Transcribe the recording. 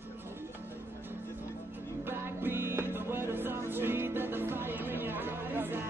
Backbeat, the word is on the street that the fire in your heart is out.